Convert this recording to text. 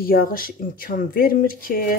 Yağış imkan vermir ki,